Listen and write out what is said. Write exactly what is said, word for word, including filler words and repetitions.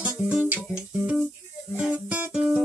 (no speech)